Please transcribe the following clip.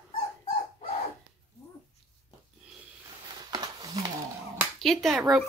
Get that rope.